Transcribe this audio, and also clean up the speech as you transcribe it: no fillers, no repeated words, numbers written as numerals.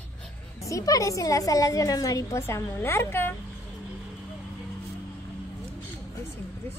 Sí parecen las alas de una mariposa monarca. Es impresionante.